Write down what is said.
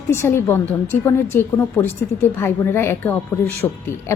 শক্তিশালী বন্ধন। জীবনের যে কোনো পরিস্থিতিতে ভাই বোনেরা একে অপরের শক্তি।